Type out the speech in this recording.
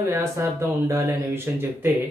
వ్యాసార్థం ఉండాలి అనే విషయం చెప్తే.